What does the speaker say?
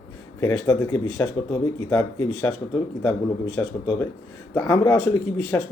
ফেরেশতাদেরকে বিশ্বাস করতে হবে, কিতাবকে বিশ্বাস করতে হবে, কিতাবগুলোকে বিশ্বাস করতে হবে। তো আমরা আসলে কি বিশ্বাস